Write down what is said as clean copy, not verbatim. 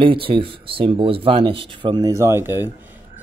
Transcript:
Bluetooth symbol has vanished from the Xiegu.